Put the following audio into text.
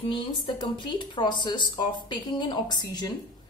Means the complete process of taking in oxygen,